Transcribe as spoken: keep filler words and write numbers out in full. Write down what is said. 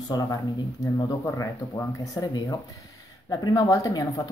So lavarmi i denti nel modo corretto, può anche essere vero. La prima volta mi hanno fatto